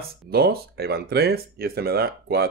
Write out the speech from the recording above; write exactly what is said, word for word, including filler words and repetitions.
dos, ahí van tres, y este me da cuatro.